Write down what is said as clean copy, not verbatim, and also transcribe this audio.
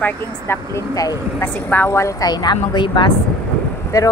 Parking sa Daplin kay basig bawal kay naa man goy bus. Pero